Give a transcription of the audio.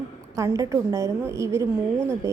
കണ്ടിട്ടുണ്ടായിരുന്നു ഇവർ 3 പേരും.